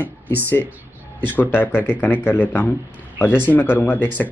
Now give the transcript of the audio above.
इससे इसको टाइप करके कनेक्ट कर लेता हूँ और जैसे ही मैं करूँगा देख सकते।